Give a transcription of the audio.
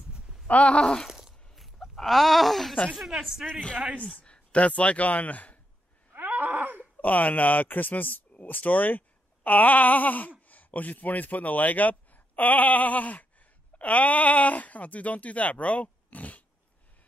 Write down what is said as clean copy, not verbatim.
Ah! Ah! This isn't that sturdy, guys. That's like on Christmas Story. Ah! When he's putting the leg up. Ah! Ah! Oh, dude, don't do that, bro.